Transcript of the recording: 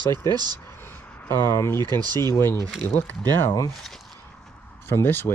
Like this. You can see when you look down from this way.